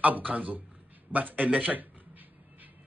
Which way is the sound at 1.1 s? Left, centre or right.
Right.